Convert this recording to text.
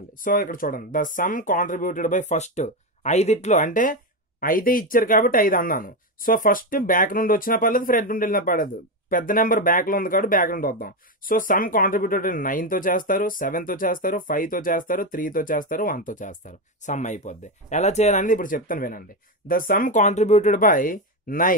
So ఇక్కడ చూడండి, the sum contributed by first ఐదిట్లో అంటే ఐదే ఇచ్చారు కాబట్టి ఐదు అన్నాను. So first back నుండి వచ్చినా పర్లేదు, ఫ్రంట్ నుండి వెళ్ళినా పర్లేదు, పెద్ద నెంబర్ బ్యాక్లో ఉంది కాబట్టి బ్యాక్ నుండి వద్దాం. So some contributed 9తో చేస్తారు, 7తో చేస్తారు, 5తో చేస్తారు, 3తో చేస్తారు, 1తో చేస్తారు. సమ్ అయిపోద్ది. ఎలా చేయాలనేది ఇప్పుడు చెప్తాను వినండి. The sum contributed by 9.